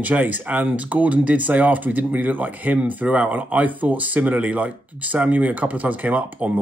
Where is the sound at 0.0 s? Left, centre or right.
Right.